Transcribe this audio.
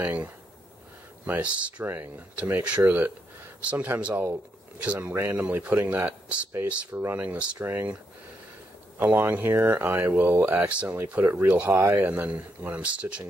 My string to make sure that sometimes I'll, because I'm randomly putting that space for running the string along here, I will accidentally put it real high, and then when I'm stitching